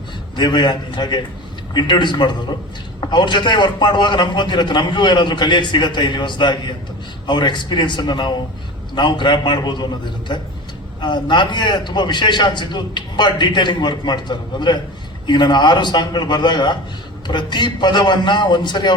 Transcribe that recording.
ದೇವಯಾನಿ ಹಾಗೆ ಇಂಟ್ರೊಡ್ಯೂಸ್ ಮಾಡಿದವರು. ಅವ್ರ ಜೊತೆ ವರ್ಕ್ ಮಾಡುವಾಗ ನಮ್ಗೊಂದಿರುತ್ತೆ, ನಮಗೂ ಏನಾದರೂ ಕಲಿಯಕ್ಕೆ ಸಿಗತ್ತೆ ಇಲ್ಲಿ ಹೊಸದಾಗಿ ಅಂತ. ಅವ್ರ ಎಕ್ಸ್ಪೀರಿಯನ್ಸ್ ಅನ್ನ ನಾವು ಗ್ರ್ಯಾಬ್ ಮಾಡ್ಬೋದು ಅನ್ನೋದಿರುತ್ತೆ. ನನಗೆ ತುಂಬಾ ವಿಶೇಷ ಅನ್ಸಿದ್ದು ತುಂಬಾ ಡೀಟೇಲಿಂಗ್ ವರ್ಕ್ ಮಾಡ್ತಾ ಇರೋದು. ಅಂದ್ರೆ ಈಗ ನಾನು ಆರು ಸಾಂಗ್ಗಳು ಬರೆದಾಗ ಪ್ರತಿ ಪದವನ್ನ ಒಂದ್ಸರಿ ಅವ್ರು.